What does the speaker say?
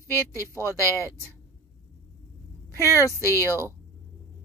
50 for that Pure Seal.